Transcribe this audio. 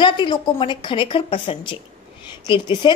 ગુજરાતી લોકો મને ખરેખર પસંદ છે. કીર્તિ.